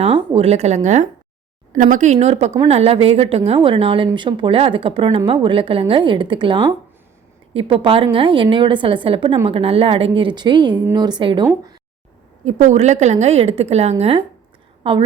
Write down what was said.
உருளைக்கிழங்க நமக்கு இன்னொரு பக்கமும் நல்லா வேகட்டுங்க, ஒரு 4 நிமிஷம் போல். அதுக்கப்புறம் நம்ம உருளைக்கிழங்க எடுத்துக்கலாம். இப்போ பாருங்கள், எண்ணெயோட சலசலப்பு நமக்கு நல்லா அடங்கிருச்சு இன்னொரு சைடும். இப்போ உருளைக்கிழங்க எடுத்துக்கலாங்க. அவ்வளோ.